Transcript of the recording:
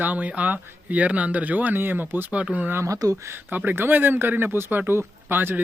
આ યરના અંદર જોવાની, એમાં પુષ્પા 2નું નામ હતું. તો આપણે ગમે તેમ કરીને પુષ્પા 2 5.